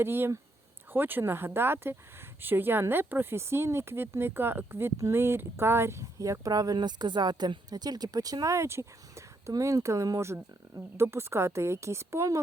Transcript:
Хочу нагадати, що я не професійний квітникар, як правильно сказати, а тільки починаючий, тому інколи можу допускати якісь помилки.